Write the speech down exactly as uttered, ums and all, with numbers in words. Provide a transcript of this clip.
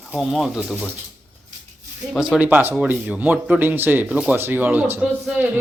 હોમો આવતો હતો બસ બસ વળી પાછો વળી ગયો. મોટો ડીંગ છે, પેલો કોસરી વાળો જ છે. મોટો છે.